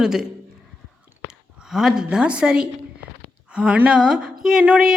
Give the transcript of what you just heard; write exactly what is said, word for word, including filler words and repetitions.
அதுதான் சரி. ஆனால் என்னுடைய.